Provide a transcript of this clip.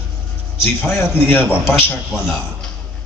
Sie feierten ihr Wabasha Quana.